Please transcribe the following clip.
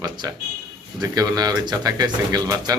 বাচ্চা। যদি কেউ নেওয়ার ইচ্ছা থাকে সিঙ্গেল বাচ্চা।